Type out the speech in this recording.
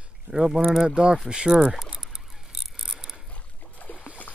They're up under that dock for sure.